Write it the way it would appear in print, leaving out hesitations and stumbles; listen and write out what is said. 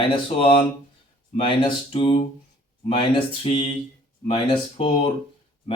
-1, -2, -3, -4।